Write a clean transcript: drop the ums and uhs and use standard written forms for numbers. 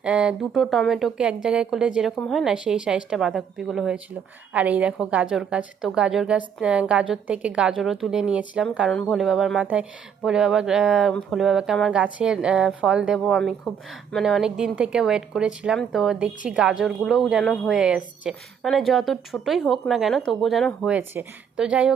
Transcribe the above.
দুটো টমেটোকে এক জায়গায় করলে যেরকম হয় না, সেই সাইজটা বাঁধাকপিগুলো হয়েছিল। আর এই দেখো গাজর গাছ, তো গাজর গাছ, গাজর থেকে গাজরও তুলে নিয়েছিলাম, কারণ ভোলে বাবার মাথায়, ভোলে বাবাকে আমার গাছের ফল দেবো। আমি খুব মানে অনেক দিন থেকে ওয়েট করেছিলাম, তো দেখছি গাজরগুলোও যেন হয়ে এসছে, মানে যত ছোটোই হোক না কেন তবুও যেন হয়েছে। তো যাই হোক।